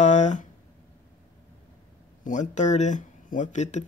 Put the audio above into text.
130, 150.